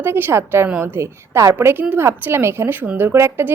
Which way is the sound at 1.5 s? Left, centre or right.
Right.